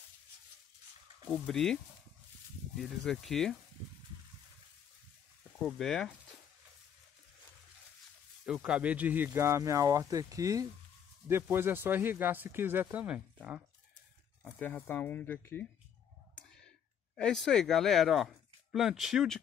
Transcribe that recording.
Cobri eles aqui. Tá coberto. Eu acabei de irrigar a minha horta aqui. Depois é só irrigar se quiser também, tá? A terra tá úmida aqui. É isso aí, galera, ó. Plantio de